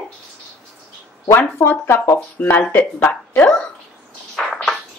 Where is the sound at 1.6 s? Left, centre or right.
Left.